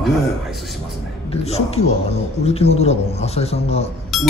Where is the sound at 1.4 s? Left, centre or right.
Left.